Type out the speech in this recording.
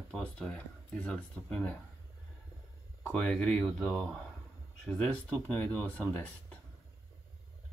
Postoje dizalice topline koje griju do 60 stupnjeva i do 80.